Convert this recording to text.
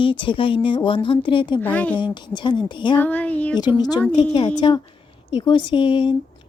제가 있는 100 마일은 괜찮은데요. 이름이 좀 특이하죠? 이곳은